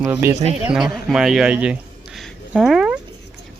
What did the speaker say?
બે થઈ ના માઈ આવી જાય. હા.